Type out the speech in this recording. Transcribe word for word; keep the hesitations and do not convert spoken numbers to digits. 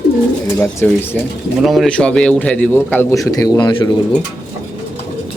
এই যে বাচ্চা হয়েছে, মোটামুটি সবে উঠাই দিব, কাল পরশু থেকে উড়ানো শুরু করবো।